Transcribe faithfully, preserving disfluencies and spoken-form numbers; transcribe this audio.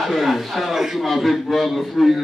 Shout out to my big brother, Free.